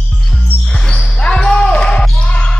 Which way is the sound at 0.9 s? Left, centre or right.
Centre.